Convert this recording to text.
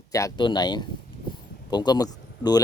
จากตัวไหน ผมก็มาดู